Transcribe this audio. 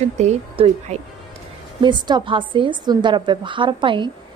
ଦୁଇ ଭାଇ। ମିଷ୍ଟଭାଷୀ, ସୁନ୍ଦର ବ୍ୟବହାର ପାଇଁ।